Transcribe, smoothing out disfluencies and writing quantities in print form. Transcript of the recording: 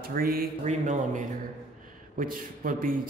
3 millimeter, which would be